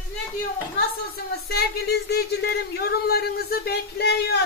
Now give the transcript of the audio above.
Ne diyorsunuz? Nasılsınız sevgili izleyicilerim? Yorumlarınızı bekliyorum.